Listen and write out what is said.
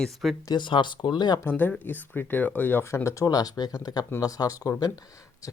Speed দিয়ে search করলে আপনাদের স্পিডের ওই অপশানটা চলে আসবে। এখান থেকে আপনারা সার্চ করবেন যে।